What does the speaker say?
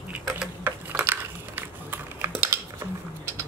(no speech)